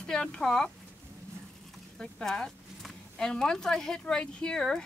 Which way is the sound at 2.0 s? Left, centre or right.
Centre.